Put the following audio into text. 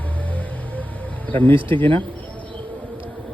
এটা মিষ্টি কিনা?